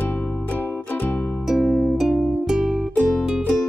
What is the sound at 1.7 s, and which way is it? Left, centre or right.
Music, centre.